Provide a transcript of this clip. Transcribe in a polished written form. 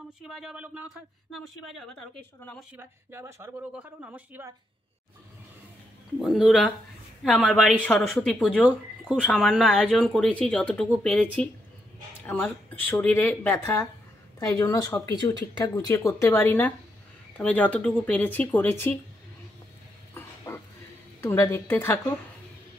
নম শিবায়, জয় বালকনাথ নম শিবায়, জয় বা তারকেশ্বর নম শিবায়, জয় বা সর্বরোগহর নম শিবায়। বন্ধুরা, আমার বাড়ির সরস্বতী পুজো খুব সামান্য আয়োজন করেছি, যতটুকু পেরেছি। আমার শরীরে ব্যথা, তাই জন্য সব কিছু ঠিকঠাক গুছিয়ে করতে পারি না, তবে যতটুকু পেরেছি করেছি। তোমরা দেখতে থাকো।